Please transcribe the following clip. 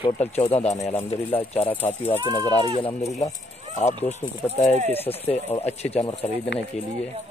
Total 14 दाने अल्हम्दुलिल्लाह। चारा खाती हुई आपको नज़र आ रही है अल्हम्दुलिल्लाह। आप दोस्तों को पता है कि सस्ते और अच्छे जानवर ख़रीदने के लिए।